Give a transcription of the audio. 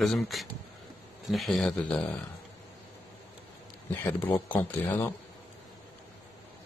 لازمك تنحي ال bloc complet هذا.